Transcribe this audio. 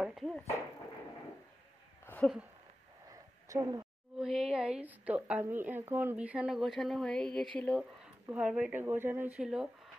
ঠিক আছে, চলো। হে গাইস, তো আমি এখন বিছানা গোছানো হয়েই গেছিলো, ঘর বাড়িটা গোছানোই ছিল।